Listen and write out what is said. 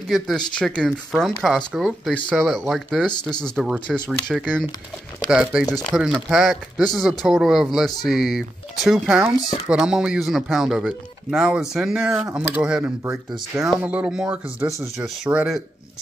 Get this chicken from Costco. They sell it like this. This is the rotisserie chicken that they just put in the pack. This is a total of, let's see, 2 pounds, but I'm only using a pound of it. Now it's in there. I'm gonna go ahead and break this down a little more because this is just shredded.